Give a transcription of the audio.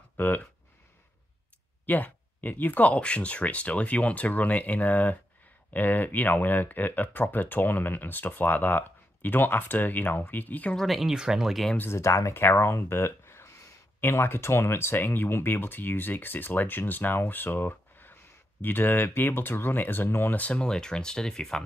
But yeah, you've got options for it still if you want to run it in a you know, in a proper tournament and stuff like that. You don't have to, you know, you can run it in your friendly games as a Dimachaeron, but in like a tournament setting, you won't be able to use it because it's Legends now, so you'd be able to run it as a non-assimilator instead if you